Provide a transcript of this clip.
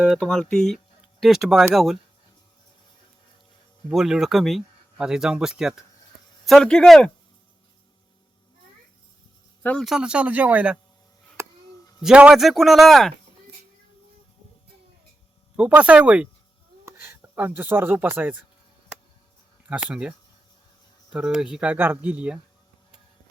तुम्हाला ती टेस्ट बघायला गावल. बोलले एवढं कमी. आता हे जाऊन बसल्यात. चल की ग, चल चल चल जेवायला. जेवायचंय कुणाला? उपास आहे वय? आमच्या स्वराचा उपास आहेच. असून द्या. तर ही काय घरात गेली आहे.